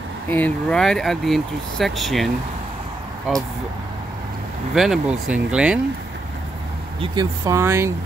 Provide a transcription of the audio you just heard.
And right at the intersection of Venables and Glen, you can find